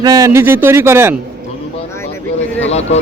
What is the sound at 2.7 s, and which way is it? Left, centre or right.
Speech, left.